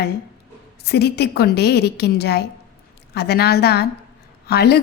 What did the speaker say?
சிரித்துக்கொண்டே இருக்கின்றாய். அதனால்தான்.